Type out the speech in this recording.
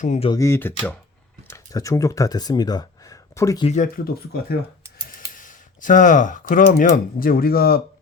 충족이 됐죠. 자, 충족 다 됐습니다. 풀이 길게 할 필요도 없을 것 같아요. 자, 그러면 이제 우리가